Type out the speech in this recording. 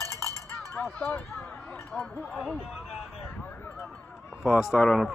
False start on the.